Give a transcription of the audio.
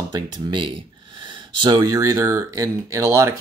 Something to me. So you're either, in a lot of